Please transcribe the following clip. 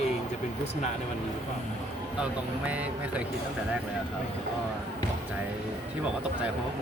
เองจะเป็นผู้ชนะในวันนี้หรือเปล่า เอาตรงไม่เคยคิดตั้งแต่แรกเลยอะครับก็ตกใจที่บอกว่าตกใจเพราะว่าผม